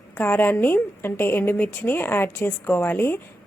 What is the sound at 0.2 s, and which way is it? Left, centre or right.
A woman's voice, left.